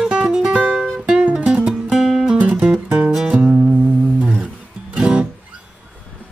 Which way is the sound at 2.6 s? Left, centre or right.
Right.